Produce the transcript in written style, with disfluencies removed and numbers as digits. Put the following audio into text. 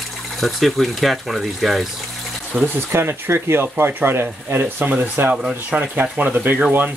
Let's see if we can catch one of these guys. So this is kind of tricky. I'll probably try to edit some of this out, but I'm just trying to catch one of the bigger ones.